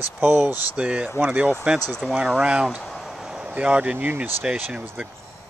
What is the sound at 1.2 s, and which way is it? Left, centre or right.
Speech, right.